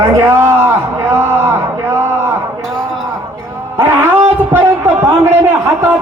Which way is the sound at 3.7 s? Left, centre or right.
Right.